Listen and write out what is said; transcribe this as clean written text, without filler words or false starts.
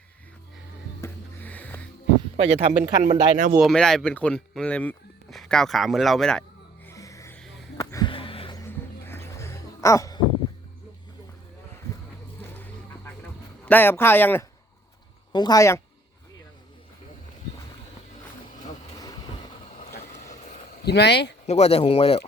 ว่าจะทำเป็นขั้นบันไดนะวัวไม่ได้เป็นคนมันเลยก้าวขาเหมือนเราไม่ได้ เอ้า ได้กับข้าวยังเนี่ย หุงข้าวยัง กินไหม นึกว่าจะหุงไว้แล้ว